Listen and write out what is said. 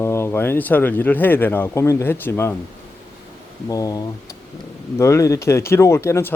과연 이 차를 일을 해야 되나 고민도 했지만 뭐 늘 이렇게 기록을 깨는 차.